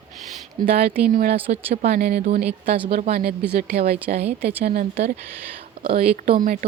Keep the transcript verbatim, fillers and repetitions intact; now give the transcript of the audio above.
डाळ तीन वेळा स्वच्छ पाण्याने धुवून एक तासभर पाण्यात भिजत ठेवायची आहे. त्याच्यानंतर एक टोमॅटो.